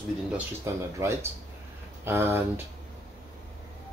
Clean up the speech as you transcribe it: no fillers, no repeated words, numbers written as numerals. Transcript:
To be the industry standard, right? And